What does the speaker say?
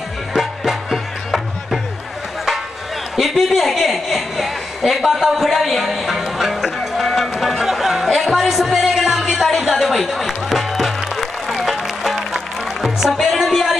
इब्बी भी है के? एक बार तो खड़ा हुई है, एक बार इस सपेरे के नाम की तारीफ जाते भाई। सपेरे भी आ।